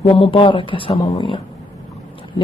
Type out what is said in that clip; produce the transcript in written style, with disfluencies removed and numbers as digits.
ومباركة سماوية.